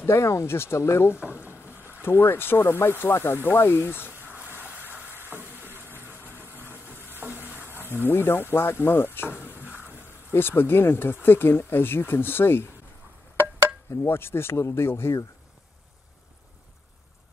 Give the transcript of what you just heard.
Down just a little to where it sort of makes like a glaze. And we don't like much. It's beginning to thicken, as you can see. And watch this little deal here.